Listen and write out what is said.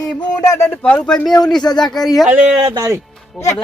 મુંડા દંડ ભરુભાઈ, મેં હું ની સજા કરી હે. અલે તારી.